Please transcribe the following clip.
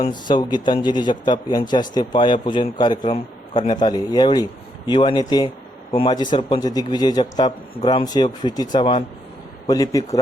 सौ गीतांजली जगताप यांच्या हस्ते पायापूजन कार्यक्रम करण्यात आले. यावेळी युवा नेते व माजी सरपंच दिग्विजय जगताप, ग्रामसेवक VT Chavan, लिपिक.